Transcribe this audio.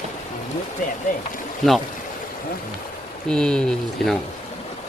มึกแซ่บเด้ เนาะ พี่น้อง